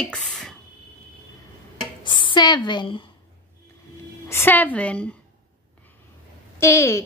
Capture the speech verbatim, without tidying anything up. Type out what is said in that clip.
Six, seven, seven, eight.